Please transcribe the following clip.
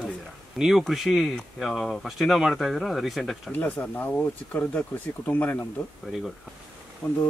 ನೀವು ಕೃಷಿ ಫಸ್ಟಿಂದ ಮಾಡ್ತಾ ಇದ್ದೀರಾ, ರೀಸೆಂಟ್ ಆಗಿ? ಇಲ್ಲ ಸರ್, ನಾವು ಚಿಕ್ಕವರಿದ್ದ ಕೃಷಿ ಕುಟುಂಬನೇ ನಮ್ಮದು. Very good. ಒಂದು.